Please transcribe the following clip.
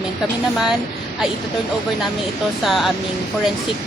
Kami naman ay ito-turn over namin ito sa aming forensic.